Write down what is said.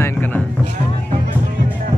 ᱠᱟᱱᱟ᱾